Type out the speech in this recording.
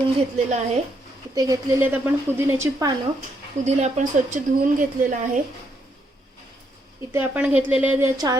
घेतलेला आहे. इथे घेतलेले आहेत आपण पुदिन्याची पानं. पुदिना आपण स्वच्छ धुवून घेतलेला आहे. इथे आपण घेतलेले आहेत या 4.